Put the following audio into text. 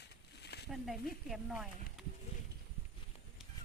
เพิ่นได้มีเตรียมหน่อย